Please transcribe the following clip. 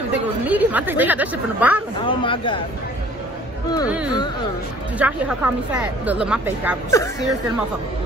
I think it was medium. I think they got that shit from the bottom. Oh my God. Did you all hear her call me fat? Look, my face got serious than a motherfucker.